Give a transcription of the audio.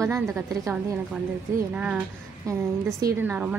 தான் இந்த கத்திரிக்காய் வந்து எனக்கு வந்திருக்கு. ஏன்னா இந்த சீடு நான் ரொம்ப